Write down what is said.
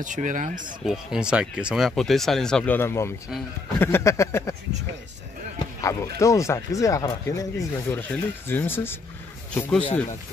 Tushib beramiz. Oh, 18. U yoqqa o'taylik, sal insofli odam bormikin? Ha, bo'pti, 18 yaqinroq keling, aka, siz bilan ko'rishaylik. Tuzukmisiz? Cho'kko'siz.